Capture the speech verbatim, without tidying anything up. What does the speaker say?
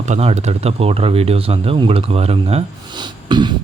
அப்போ தான் அடுத்தடுத்த போடுற வீடியோஸ் வந்து உங்களுக்கு வருங்க.